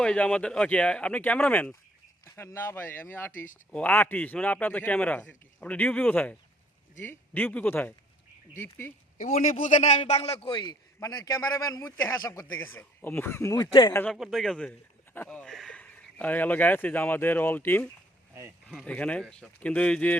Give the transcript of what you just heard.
এই যে আমাদের, ওকে, আপনি ক্যামেরাম্যান? না ভাই, আমি আর্টিস্ট। ও আর্টিস্ট, মানে আপনার তো ক্যামেরা। আপনার ডিউপি কোথায়? জি? ডিউপি কোথায়? ডিপি। উনি বুঝে না আমি বাংলা কই, মানে ক্যামেরাম্যান মুখতে হাসাব করতে গেছে। ও মুইতে হিসাব করতে গেছে। হ্যালো গাইস, এই যে আমাদের অল টিম এখানে, কিন্তু এই যে।